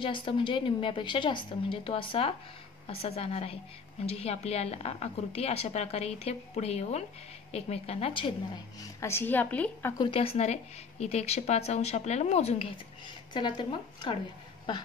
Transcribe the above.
जास्त म्हणजे निम्म्यापेक्षा जास्त, म्हणजे तो असा असा जाणार आहे. म्हणजे ही आपली आकृती अशा प्रकारे इथे पुढे येऊन एकमेकांना छेदणार आहे. अशी ही आपली आकृती असणार आहे. इथे 105 अंश आपल्याला मोजून घ्यायचं. चला तर मग काढूया. पहा.